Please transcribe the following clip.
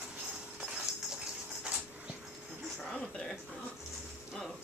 What's wrong with her? Oh.